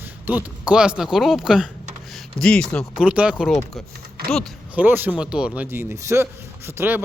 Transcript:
Тут класна коробка, дійсно крута коробка. Тут хороший мотор надійний. Все, що треба.